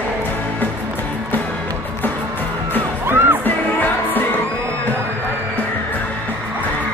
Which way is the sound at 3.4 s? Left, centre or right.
Left.